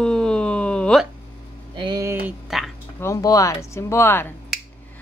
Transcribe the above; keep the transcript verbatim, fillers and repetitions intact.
Eita, vambora, simbora.